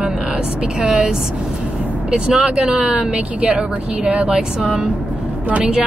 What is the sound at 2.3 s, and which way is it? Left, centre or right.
A woman's voice, right.